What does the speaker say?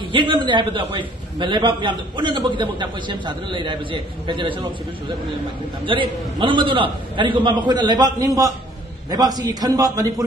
ꯌꯦꯛꯅꯕꯅꯤ ꯍꯥꯏꯕꯗ ꯑꯩꯈꯣꯏ ꯂꯩꯕꯥꯛ ꯃꯤꯌꯥꯝꯗ ꯎꯅꯅꯕꯒꯤꯗꯃꯛꯇ ꯑꯩꯈꯣꯏ ꯁꯦꯝ ꯁꯥꯗꯨꯅ ꯂꯩꯔꯦ ꯍꯥꯏꯕꯁꯦ Federation of Civil Society Organization ꯃꯥꯏꯀꯩꯗ ꯊꯝꯖꯔꯤ꯫ ꯃꯔꯝ ꯑꯗꯨꯅ ꯀꯔꯤꯒꯨꯝꯕ ꯃꯈꯣꯏꯅ ꯂꯩꯕꯥꯛ ꯅꯤꯡꯕ, ꯂꯩꯕꯥꯛꯁꯤꯒꯤ ꯈꯟꯕ, ꯃꯅꯤꯄꯨꯔ꯫